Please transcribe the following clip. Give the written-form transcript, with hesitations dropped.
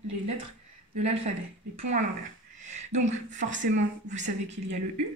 les lettres de l'alphabet, les ponts à l'envers. Donc forcément, vous savez qu'il y a le U.